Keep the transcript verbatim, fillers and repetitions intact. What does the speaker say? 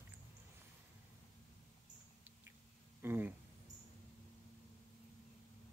Mm.